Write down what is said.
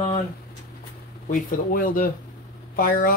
On, wait for the oil to fire up.